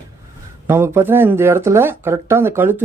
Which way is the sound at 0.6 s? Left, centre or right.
Centre.